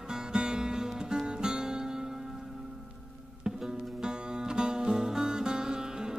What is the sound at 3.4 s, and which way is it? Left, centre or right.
Music, centre.